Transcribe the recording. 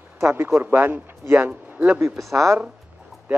Sapi kurban yang lebih besar.